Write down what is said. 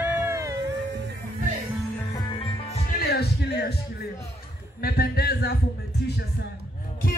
Hey. Shikilia, shikilia, shikilia. Mmependeza afu umetisha sana.